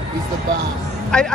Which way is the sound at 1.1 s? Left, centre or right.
Centre.